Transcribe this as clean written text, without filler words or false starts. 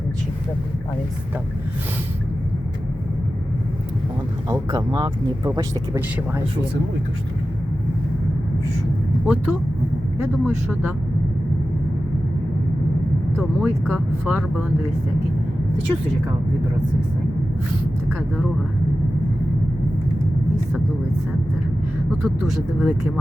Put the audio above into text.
Чи забив, а він став. Он Алкамак, Дніпро, бачите, такі больші магазини. А що, це мойка, що ли? Що? Ото, Мгм. я думаю, що да. То мойка, фарба, он дивись, які. Ти чувствуєш, яка вібрація, Сань? Така дорога. І садовий центр. Ну тут дуже великий.